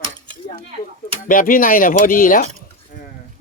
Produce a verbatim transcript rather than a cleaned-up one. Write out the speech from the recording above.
แบบพี่นายเนี่ยพอดีแล้ว